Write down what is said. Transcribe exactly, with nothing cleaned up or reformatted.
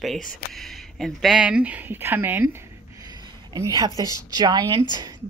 Space. And then you come in and you have this giant